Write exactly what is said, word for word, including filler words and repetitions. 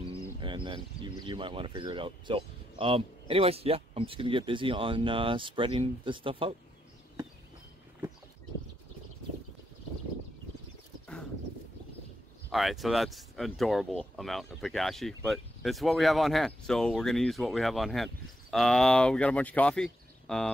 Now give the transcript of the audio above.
And then you, you might wanna figure it out. So um, anyways, yeah, I'm just gonna get busy on uh, spreading this stuff out. All right, so that's an adorable amount of bokashi, but it's what we have on hand. So we're gonna use what we have on hand. Uh, we got a bunch of coffee. Um,